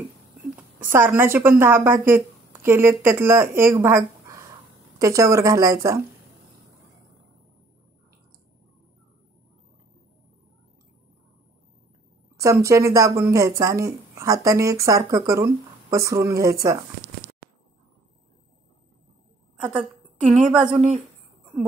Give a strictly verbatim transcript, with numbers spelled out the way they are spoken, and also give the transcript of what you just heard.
सारणाचे पण दहा भाग केले, त्यातला एक भाग त्याच्यावर घालायचा. चमच्याने दाबून घ्यायचा आणि हाताने एक सारखं करून पसरून घ्यायचा. आता तिन्ही बाजूनी.